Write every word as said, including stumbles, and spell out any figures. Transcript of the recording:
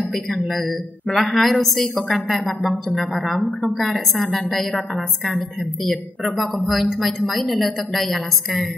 ពីខាងលើ ម្ល៉េះហើយរុស្ស៊ីក៏កាន់តែបាត់បង់ចំណាប់អារម្មណ៍ក្នុងការរក្សាដែនដីរដ្ឋអាឡាស្កានេះថែមទៀត។ របបកំហើញថ្មីៗនៅលើទឹកដីអាឡាស្កា។